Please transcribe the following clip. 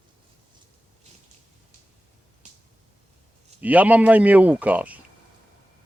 Ja mam na imię Łukasz.